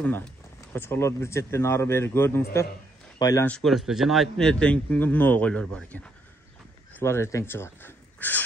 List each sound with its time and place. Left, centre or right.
0.0 s speech: centre